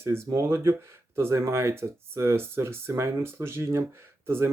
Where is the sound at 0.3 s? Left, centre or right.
Right.